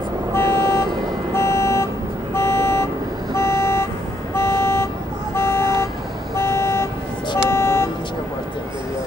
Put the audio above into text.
(no speech)